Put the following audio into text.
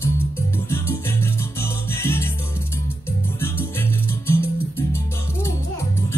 Una mujer del montón eres tú. Una mujer del montón, del montón. Una